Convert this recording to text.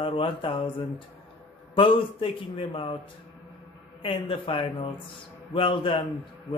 1000, both taking them out and the finals. Well done.